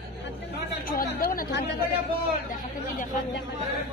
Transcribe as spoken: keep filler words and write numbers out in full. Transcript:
চট দেবো না তোমাকে, দেখাতে দেখা দেখা।